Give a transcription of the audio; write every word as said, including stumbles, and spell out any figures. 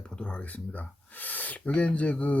보도록 하겠습니다. 여기 이제 그.